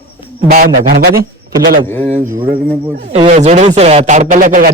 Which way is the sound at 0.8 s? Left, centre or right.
Right.